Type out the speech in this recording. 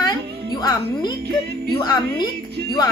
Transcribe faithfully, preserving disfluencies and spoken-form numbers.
You are meek, you are meek, you are